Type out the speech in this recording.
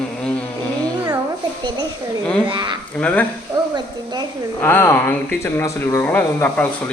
என்னது? அங்கே டீச்சர் என்ன சொல்லி கொடுக்குறாங்களோ அது வந்து அப்பாவுக்கு சொல்லி.